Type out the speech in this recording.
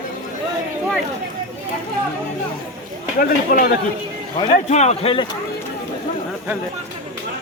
চল দেখি, পোলাও দেখি। এই ছোঁড়া খেলে। ফেল দে।